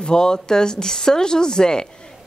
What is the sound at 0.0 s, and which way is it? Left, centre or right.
A woman's voice, centre.